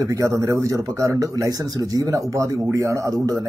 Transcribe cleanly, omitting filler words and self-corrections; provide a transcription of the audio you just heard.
ലഭിക്കാത്ത നിരവധി ചെറുപ്പക്കാരുണ്ട്. ലൈസൻസ് ഒരു ജീവന ഉപാധി കൂടിയാണ്. അതുകൊണ്ട് തന്നെ.